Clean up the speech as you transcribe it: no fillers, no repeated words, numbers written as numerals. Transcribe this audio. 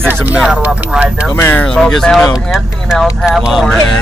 Get some milk. Come here, let me get some milk. Come on, man.